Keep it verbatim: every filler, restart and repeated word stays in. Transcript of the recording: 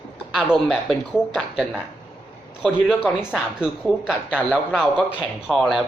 อารมณ์แบบเป็นคู่กัดกันนะ คนที่เลือกกองที่สามคือคู่กัดกันแล้วเราก็แข็งพอแล้ว